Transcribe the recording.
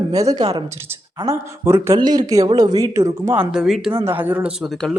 மிதக்க ஆரம்பிச்சிருச்சு. ஆனால் ஒரு கல்லிற்கு எவ்வளோ வெயிட் இருக்குமோ அந்த வெயிட்டு தான் அந்த ஹஜருல் அஸ்வத் கல்.